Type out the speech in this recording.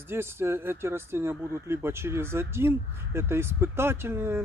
Здесь эти растения будут либо через один, это испытательные.